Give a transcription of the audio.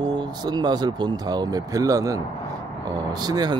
쓴맛을 본 다음에 벨라는 신의 한.